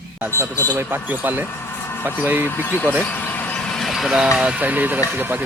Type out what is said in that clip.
আর সাথে সাথে ভাই পাখিও পালে, পাখি ভাই বিক্রি করে। আপনারা চাইলে এই জায়গা থেকে পাখি।